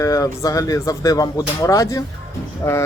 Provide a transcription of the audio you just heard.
Взагалі завжди вам будемо раді.